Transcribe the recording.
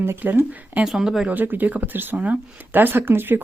Elimdekilerin. En sonunda böyle olacak. Videoyu kapatırız sonra. Ders hakkında hiçbir şey.